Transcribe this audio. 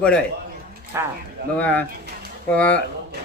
บ่ได้ ค่ะ เพราะว่า